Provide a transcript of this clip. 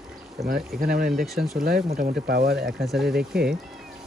এখানে আমরা ইন্ডাকশান চুলায় মোটামুটি পাওয়ার 1000-এ রেখে।